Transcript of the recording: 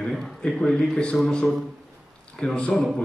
E quelli che non sono.